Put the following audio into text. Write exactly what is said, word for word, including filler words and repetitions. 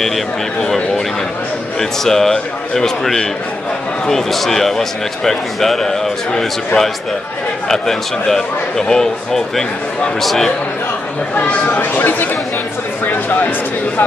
Canadian people were voting, and it's uh, it was pretty cool to see. I wasn't expecting that. I, I was really surprised the attention that the whole whole thing received. What do you think it would mean for the franchise to have